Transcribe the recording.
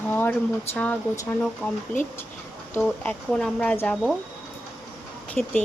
ঘর মোছা গোছানো কমপ্লিট। তো এখন আমরা যাব খেতে।